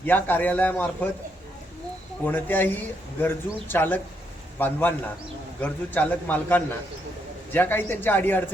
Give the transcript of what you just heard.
या कार्यालयामार्फत कोणत्याही गरजू चालक बांधवांना, गरजू चालक मालकांना ज्या काही त्यांच्या अडीअडचणी.